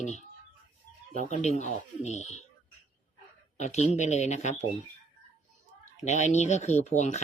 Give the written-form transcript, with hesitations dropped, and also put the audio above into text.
นี่ เราก็ดึงออกนี่ เอาทิ้งไปเลยนะครับผม แล้วอันนี้ก็คือพวง